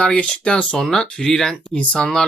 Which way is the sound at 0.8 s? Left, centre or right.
Centre.